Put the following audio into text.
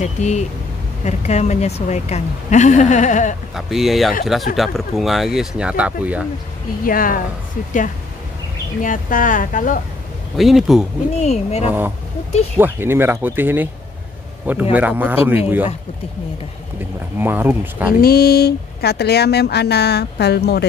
Jadi harga menyesuaikan. Ya, tapi yang jelas sudah berbunga ini nyata Bu ya. Iya, sudah nyata. Kalau oh ini Bu. Ini merah putih. Wah, ini merah putih ini. Waduh, ya, merah marun ini Bu ya. Putih merah. Putih merah marun sekali. Ini Cattleya Mem Anna Balmore.